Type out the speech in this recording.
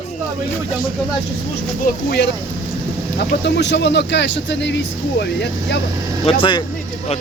Стави людям виконавчу службу блокує. А тому що воно каже, що це не військові. Я Оце,